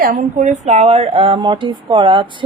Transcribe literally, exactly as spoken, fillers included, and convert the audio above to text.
এমন করে flower motive করা আছে।